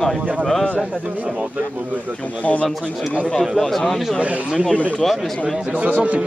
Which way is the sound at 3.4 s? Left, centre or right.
Centre.